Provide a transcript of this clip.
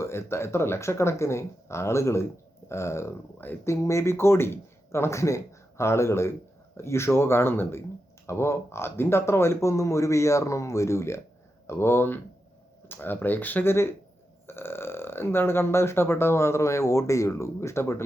എത്ര ലക്ഷക്കണക്കിന് ആളുകൾ, I think may be കോടി കണക്കിന് ആളുകൾ ഈ ഷോ കാണുന്നുണ്ട്. അപ്പോൾ അതിന്റെ അത്ര വലിപ്പമൊന്നും ഒരു PR-നും വരില്ല. അപ്പോൾ പ്രേക്ഷകർ എന്താണ് കണ്ടാൽ ഇഷ്ടപ്പെട്ടാൽ മാത്രമേ വോട്ട് ചെയ്യുള്ളൂ, ഇഷ്ടപ്പെട്ടില്ല.